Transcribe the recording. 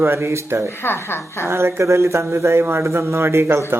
ಭಾರಿ ಇಷ್ಟವೇ. ಹಾ ಹಾ ಆ ಲೆಕ್ಕದಲ್ಲಿ ತಂದೆ ತಾಯಿ ಮಾಡುದನ್ನು ನೋಡಿ ಕಲ್ತ.